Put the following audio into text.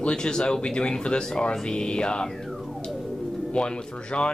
Glitches I will be doing for this are the one with Rajang